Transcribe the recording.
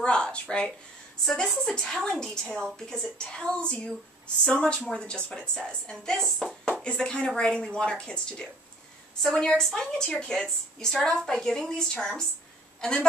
Garage, right? So this is a telling detail because it tells you so much more than just what it says. And this is the kind of writing we want our kids to do. So when you're explaining it to your kids, you start off by giving these terms, and then by